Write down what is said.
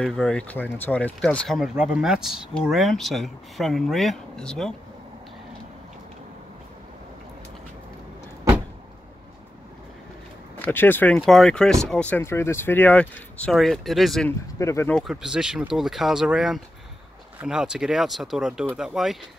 Very, very clean and tidy. It does come with rubber mats all around, so front and rear as well. But cheers for your inquiry, Chris. I'll send through this video. Sorry, it is in a bit of an awkward position with all the cars around and hard to get out, so I thought I'd do it that way.